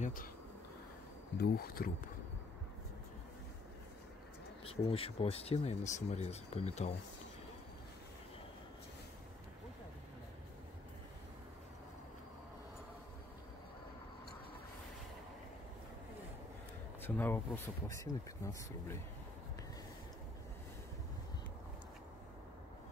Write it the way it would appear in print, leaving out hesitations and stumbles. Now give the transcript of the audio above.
Нет двух труб. С помощью пластины и на саморезы по металлу. Цена вопроса пластины 15 рублей.